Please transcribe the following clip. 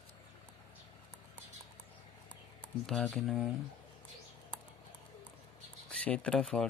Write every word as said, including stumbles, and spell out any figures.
ભાગનું ક્ષેત્રફળ.